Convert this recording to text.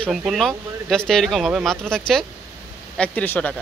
সম্পূর্ণ ড্রেসটা এরকম হবে, মাত্র থাকছে 3100 টাকা।